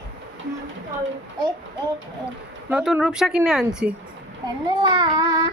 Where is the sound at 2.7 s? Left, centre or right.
Centre.